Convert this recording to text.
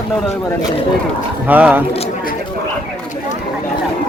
हा.